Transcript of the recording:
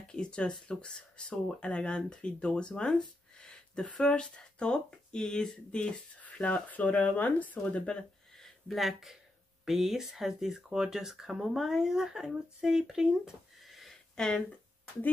It just looks so elegant with those ones. The first top is this floral one, so the black base has this gorgeous chamomile, I would say, print, and